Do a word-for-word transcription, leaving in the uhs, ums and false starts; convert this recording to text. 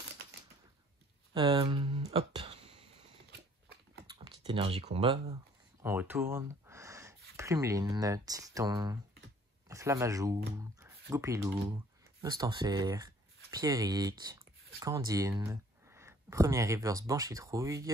Euh, hop. Petite énergie combat. On retourne. Plumeline, Tilton, Flamajou, Goupilou, Nostenfer, Pierrick, Scandine, Première reverse Banchitrouille.